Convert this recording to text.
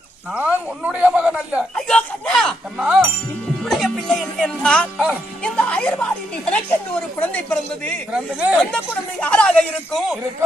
நான் உன்னுடைய மகன் அல்ல. ஐயோ கண்ணா, அம்மா, உன்னுடைய பிள்ளை இல்லை என்றால் இந்த அயர்வாடியில் எனக்கென்று ஒரு குழந்தை பிறந்தது. பிறந்தது. அந்த குழந்தை யாராக இருக்கும்? இருக்கும்.